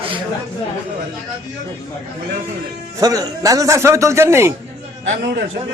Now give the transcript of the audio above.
সব নাজমুল স্যার, ছবি তুলছেন নি?